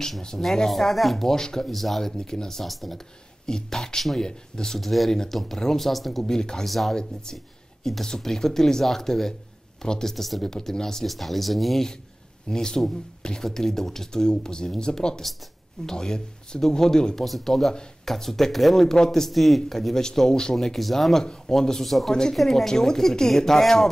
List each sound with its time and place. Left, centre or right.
0.4 s speech: centre
1.7 s speech: centre
2.6 s speech: centre
3.4 s speech: centre
6.2 s speech: centre
6.7 s speech: centre
7.0 s speech: centre
10.1 s speech: centre
12.4 s speech: centre
17.2 s speech: centre
19.3 s speech: centre
20.5 s speech: centre